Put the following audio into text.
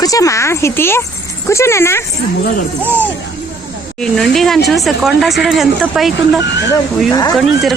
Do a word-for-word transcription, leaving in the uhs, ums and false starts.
కూర్చోమా హితి, కూర్చోనా. ఈ నుండి కానీ చూస్తే కొండ చూడండి ఎంత పైకి ఉందో. అయ్యో, కళ్ళు తిరగ.